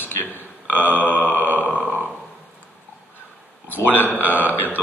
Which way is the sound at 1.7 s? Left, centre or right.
Right.